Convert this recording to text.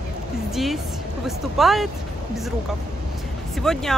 Здесь выступает Безруков. Сегодня